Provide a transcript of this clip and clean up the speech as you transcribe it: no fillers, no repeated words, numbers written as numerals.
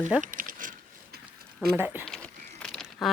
നമ്മുടെ.